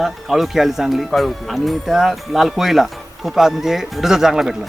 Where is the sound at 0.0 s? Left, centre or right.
Centre.